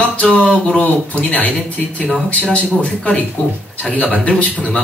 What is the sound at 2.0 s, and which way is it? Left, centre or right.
Speech, centre.